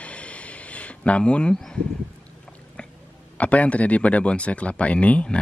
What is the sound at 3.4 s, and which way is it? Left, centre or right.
Speech, left.